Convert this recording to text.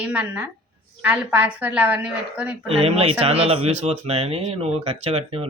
ఏమన్నా వాళ్ళు పాస్వర్డ్లు అవన్నీ పెట్టుకొని ఇప్పుడు నన్ను ఏంలే, ఈ మోసం ఛానల్లో వ్యూస్ చేస్తుర్రు. పోతున్నాయని నువ్వు ఖర్చు కట్టిన.